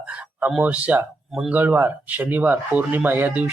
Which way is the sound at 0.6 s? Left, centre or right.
Centre.